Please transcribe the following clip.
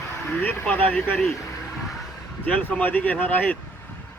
विविध पदाधिकारी जलसमाधी घेणार आहेत.